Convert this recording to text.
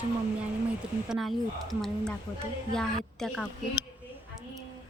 Mummy आणि मैत्रीण पण आली होती, तुम्हाला मी दाखवते. या आहेत त्या काकू.